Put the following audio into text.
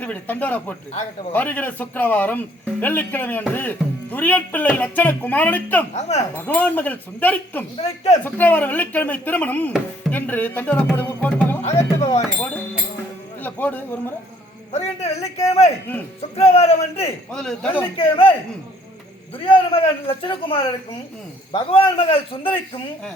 தண்டோரா போட்டு வருகிற சுக்கிரவாரம் வெள்ளிக்கிழமை அன்று துரியன் பிள்ளை லட்சண குமாரனுக்கும் பகவான் மகள் சுந்தரிக்கும் சுக்கிரவாரம் வெள்ளிக்கிழமை திருமணம் என்று தண்டோரா போடு. போடு பார்க்கலாம். போடு. இல்ல போடு ஒரு முறை. வருகின்ற வெள்ளிக்கிழமை சுக்கிரவாரம் அன்று முதல்ல வெள்ளிக்கிழமை துரியோதன மகன் லட்சணகுமாரனுக்கும் பகவான் மகள் சுந்தரிக்கும்.